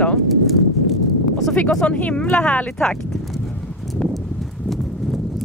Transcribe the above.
Och så fick hon sån himla härlig takt.